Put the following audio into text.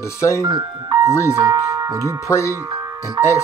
The same reason when you pray and ask.